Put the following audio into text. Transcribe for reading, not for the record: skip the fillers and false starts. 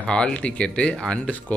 Hall ticket and score.